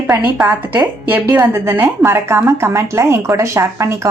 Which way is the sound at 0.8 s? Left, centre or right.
Right.